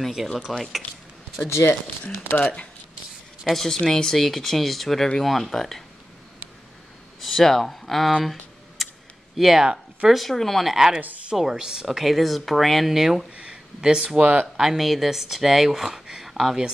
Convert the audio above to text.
Make it look like legit, but that's just me, so you could change it to whatever you want. But so, yeah, first we're gonna want to add a source. Okay, this is brand new. This what I made this today, obviously.